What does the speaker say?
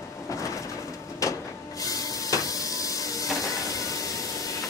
(no speech)